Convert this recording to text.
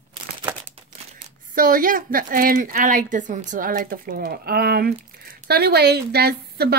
So yeah, and I like this one too. I like the floral. So anyway, that's about.